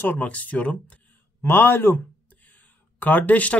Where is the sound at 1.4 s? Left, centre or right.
Left.